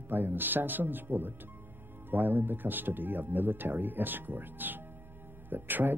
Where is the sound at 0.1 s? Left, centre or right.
Right.